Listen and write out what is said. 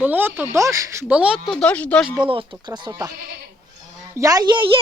Болото, дощ, болото, дощ, дощ, болото. Красота. Я є.